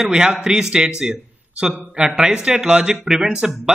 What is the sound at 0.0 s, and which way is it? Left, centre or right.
A man's voice, centre.